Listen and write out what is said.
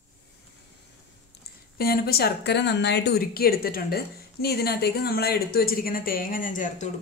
ഇപ്പം ഞാനിപ്പോൾ ശർക്കര നന്നായിട്ട് ഉരുക്കിയെടുത്തിട്ടുണ്ട്. ഇനി ഇതിനകത്തേക്ക് നമ്മൾ എടുത്തു വെച്ചിരിക്കുന്ന തേങ്ങ ഞാൻ ചേർത്ത് കൊടുക്കും.